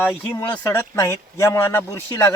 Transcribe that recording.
ही मुळं सडत नाहीत, या मुळांना बुरशी लागत.